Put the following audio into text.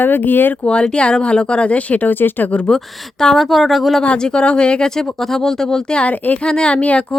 ঘিয়ের কোয়ালিটি আরও ভালো করা যায় সেটাও চেষ্টা করব। তো আমার পরোটাগুলো ভাজি করা হয়ে গেছে কথা বলতে বলতে। আর এখানে আমি এখন